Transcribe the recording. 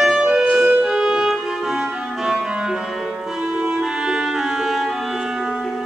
(no speech)